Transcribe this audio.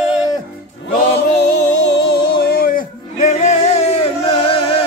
Domoj, milene.